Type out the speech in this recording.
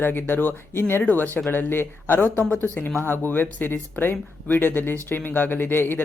ಆಗಿದ್ದರು. ಇನ್ನೆರಡು ವರ್ಷಗಳಲ್ಲಿ 69 ಸಿನಿಮಾ ಹಾಗೂ web series prime ವಿಡಿಯೋದಲ್ಲಿ ಸ್ಟ್ರೀಮಿಂಗ್ ಆಗಲಿದೆ. ಇದರ.